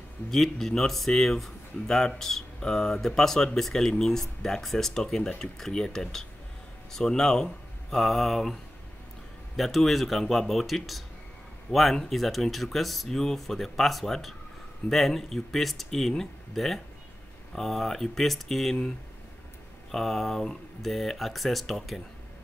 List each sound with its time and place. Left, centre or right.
0.3 s speech: centre
9.6 s speech: centre